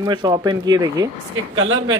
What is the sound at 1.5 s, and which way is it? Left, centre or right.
Speech, right.